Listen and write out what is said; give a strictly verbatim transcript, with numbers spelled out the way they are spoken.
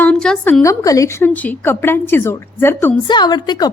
आमच्या संगम कलेक्शनची कपड्यांची जोड. जर तुमचे आवडते कपडे.